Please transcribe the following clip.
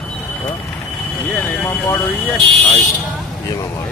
हाँ? ये ना इमामबाड़ो ये। हाँ, ये इमामबाड़ो।